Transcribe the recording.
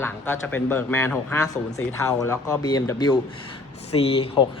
หลังก็จะเป็น Burgman 650 สีเทา แล้วก็ BMW C6